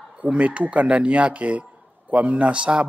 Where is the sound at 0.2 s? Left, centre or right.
Right.